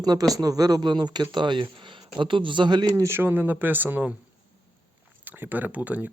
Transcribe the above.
Написано "вироблено в Китаї", а тут взагалі нічого не написано. І перепутані.